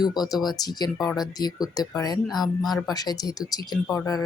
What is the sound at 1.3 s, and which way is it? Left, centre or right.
Speech, centre.